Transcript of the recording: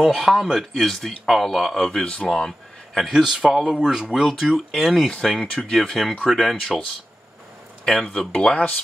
Muhammad is the Allah of Islam, and his followers will do anything to give him credentials. And the